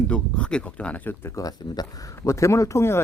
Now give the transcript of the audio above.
크게 걱정 안 하셔도 될 것 같습니다. 뭐 대문을 통해.